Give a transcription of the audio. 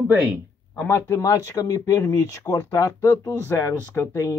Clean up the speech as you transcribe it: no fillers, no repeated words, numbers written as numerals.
Bem, a matemática me permite cortar tanto os zeros que eu tenho.